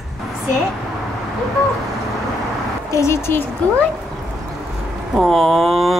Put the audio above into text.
Sit. Does it taste good? Aww.